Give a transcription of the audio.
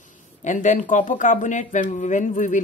And then copper carbonate, when we will